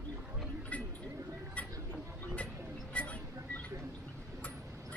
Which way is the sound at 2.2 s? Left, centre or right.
Left.